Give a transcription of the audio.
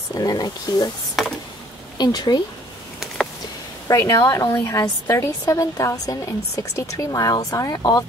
And then a keyless entry. Right now it only has 37,063 miles on it. All of